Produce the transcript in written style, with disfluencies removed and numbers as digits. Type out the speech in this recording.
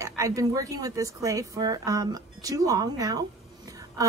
I've been working with this clay for too long now.